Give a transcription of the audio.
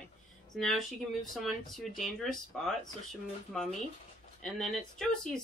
So now she can move someone to a dangerous spot, so she'll move Mummy. And then it's Josie's